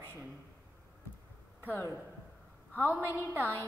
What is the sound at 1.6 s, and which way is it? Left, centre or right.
A woman's voice, left.